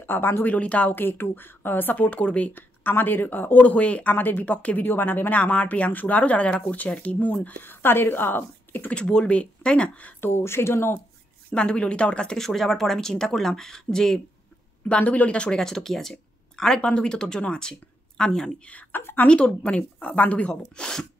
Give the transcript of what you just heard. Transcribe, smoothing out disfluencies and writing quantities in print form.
বান্ধবী ললিতা ওকে একটু সাপোর্ট করবে, আমাদের ওর হয়ে আমাদের বিপক্ষে ভিডিও বানাবে, মানে আমার, প্রিয়াংশুর, আরও যারা যারা করছে আর কি, মুন, তাদের একটু কিছু বলবে, তাই না? তো সেই জন্য বান্ধবী ললিতা ওর কাছ থেকে সরে যাওয়ার পর আমি চিন্তা করলাম যে বান্ধবী ললিতা সরে গেছে তো কী আছে, আরেক বান্ধবী তো তোর জন্য আছে, আমি আমি আমি তোর মানে বান্ধবী হব।